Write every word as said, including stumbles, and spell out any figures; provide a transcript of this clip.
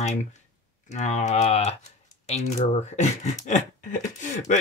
Uh, anger. But